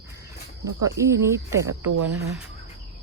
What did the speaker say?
แล้วก็อี้นี้แต่ละตัวนะคะ